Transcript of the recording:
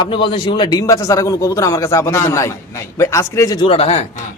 আপনি বলছেন শিমুলা ডিম বাচ্চা ছাড়া কোনো কবুতর আমার কাছে আপাতত নাই। নাই। ভাই আজকের এই যে জোড়াটা, হ্যাঁ।